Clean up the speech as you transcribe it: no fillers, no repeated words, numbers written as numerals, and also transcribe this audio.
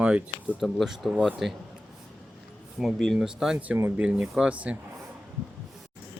Мають тут облаштувати мобільну станцію, мобільні каси.